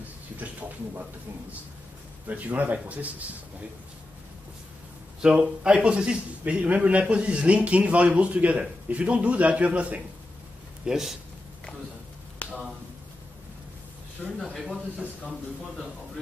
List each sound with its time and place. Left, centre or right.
0.4 s a sound: right
2.2 s a man's voice: right
5.2 s a man's voice: centre
10.9 s speech: centre
14.4 s speech: centre